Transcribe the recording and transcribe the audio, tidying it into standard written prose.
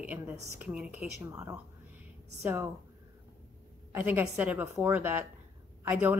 In this communication model. So I think I said it before that I don't